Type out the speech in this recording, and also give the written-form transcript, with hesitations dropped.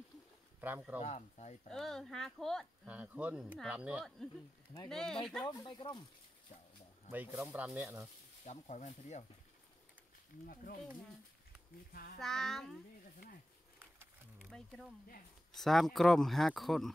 5 ក្រុម 5 ຄົນ 5 ຄົນ 5 នាក់ បីក្រុម បីក្រុម បីក្រុម 5 នាក់ເນາະ. ຈຳຂ້ອຍແມ່ນຜູ້ດຽວ. ສາມ បីក្រុມ ສາມក្រុມ ຫ້າຄົນ.